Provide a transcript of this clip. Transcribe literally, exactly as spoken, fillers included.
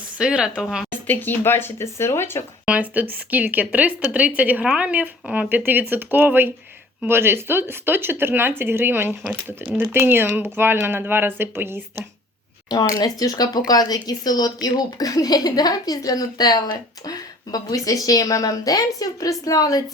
Сира того. Ось такий, бачите, сирочок. Ось тут скільки? триста тридцять грамів, п'ятивідсотковий. Боже, сто чотирнадцять гривень. Ось тут дитині буквально на два рази поїсти. О, Настюшка показує, які солодкі губки в неї, да, після нутелли. Бабуся ще й ем ем демсів прислала.